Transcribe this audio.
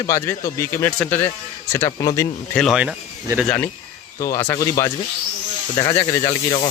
বাজবে। তো B cabinet সেন্টারে সেটা কোনো দিন ফেল হয় না, যেটা জানি। তো আশা করি বাজবে। তো দেখা যাক রেজাল্ট কীরকম।